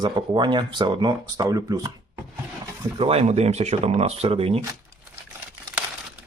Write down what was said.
За пакування все одно ставлю плюс. Відкриваємо, дивимося, що там у нас всередині.